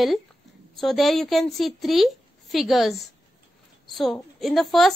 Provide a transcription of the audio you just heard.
So there you can see three figures. So in the first